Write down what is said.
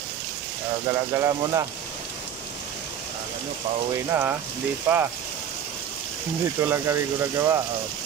Gala-gala muna. Alam nyo, pauwi na ha. Hindi pa. Dito lang kami gumagawa. Oh.